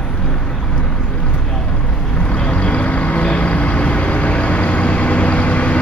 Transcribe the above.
(no speech)